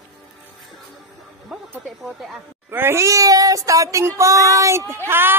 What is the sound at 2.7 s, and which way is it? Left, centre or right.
A woman's voice, right.